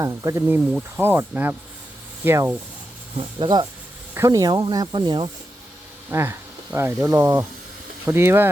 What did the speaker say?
ก็จะมีหมูทอดนะครับ แจ่ว แล้วก็ข้าวเหนียวนะครับข้าวเหนียว ไปเดี๋ยวรอ พอดีว่า